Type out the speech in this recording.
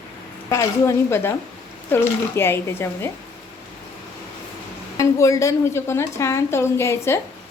काजू आणि बदाम तळून घेते आई त्याच्यामध्ये. छान गोल्डन होते कोणा छान तळून घ्यायचं.